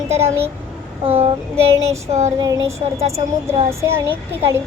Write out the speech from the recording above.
नंतर आम्ही वेळणेश्वर, वेळणेश्वरचा समुद्र असे अनेक ठिकाणी.